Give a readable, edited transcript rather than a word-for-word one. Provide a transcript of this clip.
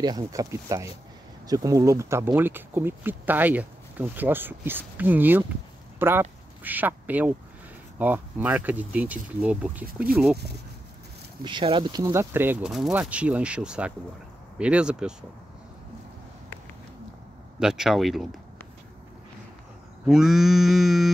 Arrancar pitaia. Você, como o lobo tá bom, ele quer comer pitaia, que é um troço espinhento pra chapéu. Ó, marca de dente de lobo aqui. Coisa de louco. Bicharado que não dá trégua. Vamos latir lá, encher o saco agora. Beleza, pessoal? Dá tchau aí, lobo.